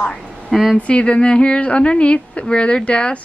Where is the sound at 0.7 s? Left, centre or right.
Left.